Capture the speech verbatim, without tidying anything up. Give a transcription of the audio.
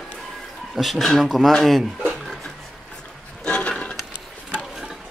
Tapos na silang kumain.